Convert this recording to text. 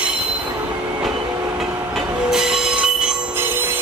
(no speech)